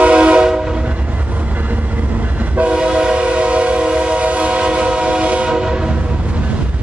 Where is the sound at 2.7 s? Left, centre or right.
Right.